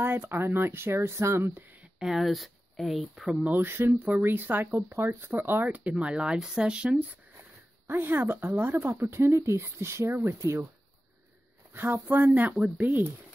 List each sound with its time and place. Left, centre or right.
0.0 s speech: right
2.0 s speech: centre
3.4 s speech: right; by 7.1 s centre
7.3 s speech: right
11.7 s speech: right
12.3 s speech: centre